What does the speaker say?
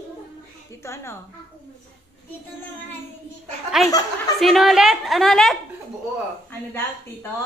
Tito ano? Dito na mahal ni Tita. Ay, sino ulit? Ano ulit? Buo ah. Ano daw, tito?